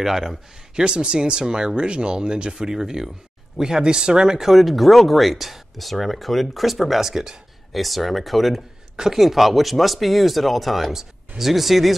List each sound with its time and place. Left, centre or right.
0.0 s speech: centre
0.7 s speech: right
4.5 s speech: centre
8.9 s speech: centre
9.2 s speech: centre
10.9 s speech: centre